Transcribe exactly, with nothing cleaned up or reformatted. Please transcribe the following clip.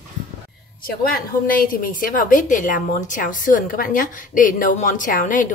Chào các bạn, hôm nay thì mình sẽ vào bếp để làm món cháo sườn các bạn nhé. Để nấu món cháo này.